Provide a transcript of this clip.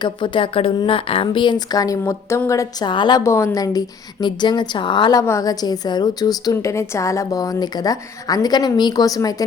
లేకపోతే అక్కడ ఉన్న అంబియన్స్ కానీ మొత్తం కూడా చాలా బాగుందండి. నిజంగా చాలా బాగా చేశారు. చూస్తుంటేనే చాలా బాగుంది కదా. అందుకనే మీకోసం అయితే.